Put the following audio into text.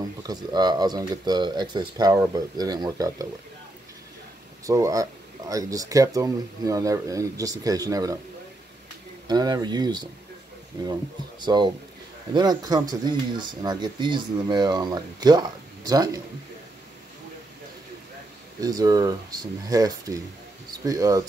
Because I was going to get the XXPower, but it didn't work out that way. So I just kept them, you know, never, and just in case, you never know. And I never used them, you know. So, and then I come to these, and I get these in the mail. I'm like, God damn. These are some hefty.